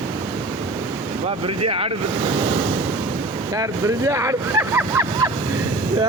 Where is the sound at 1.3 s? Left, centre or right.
Centre.